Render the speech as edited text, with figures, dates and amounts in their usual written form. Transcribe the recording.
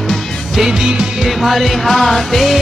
যেদিক ভালে হাতে।